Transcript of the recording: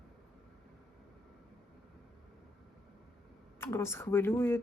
Розхвилює.